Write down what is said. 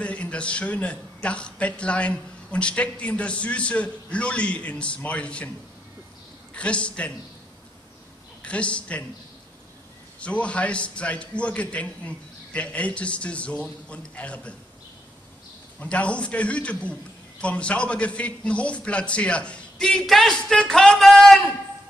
In das schöne Dachbettlein und steckt ihm das süße Lulli ins Mäulchen. Christen, Christen, so heißt seit Urgedenken der älteste Sohn und Erbe. Und da ruft der Hütebub vom sauber gefegten Hofplatz her: Die Gäste kommen!